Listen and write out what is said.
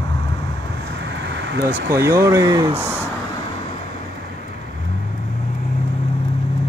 Los Coyotes.